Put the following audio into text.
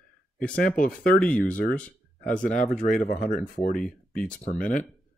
A sample of 30 users has an average rate of 140 beats per minute.